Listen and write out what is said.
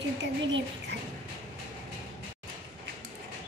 ଜୁତା ବି ଦେବି।